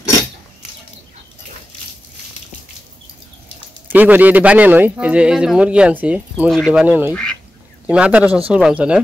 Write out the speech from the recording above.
কি করি, এটি বানিয়ে নই, এই যে মুরগি আনছি, মুরগিটা বানিয়ে নই। তুমি আদা রসুন সোল বানছো না?